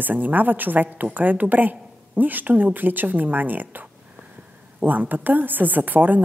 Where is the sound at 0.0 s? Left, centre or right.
Right.